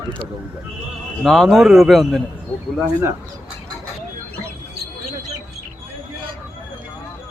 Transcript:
400 രൂപ ഒന്നിന്. वो खुला है ना।